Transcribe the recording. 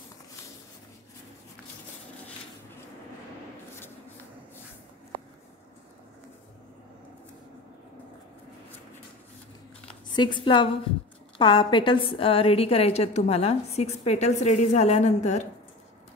6 flower petals ready करायचे आहेत तुम्हाला. 6 पेटल्स रेडी झाल्यानंतर.